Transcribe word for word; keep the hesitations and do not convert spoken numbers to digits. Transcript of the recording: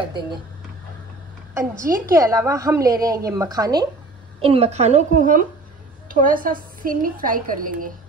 कर देंगे। अंजीर के अलावा हम ले रहे हैं ये मखाने। इन मखानों को हम थोड़ा सा सेमी फ्राई कर लेंगे।